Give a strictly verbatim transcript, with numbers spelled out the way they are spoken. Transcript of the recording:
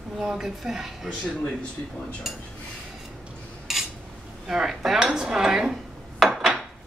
We'll all get fat. We shouldn't leave these people in charge. All right, that one's mine.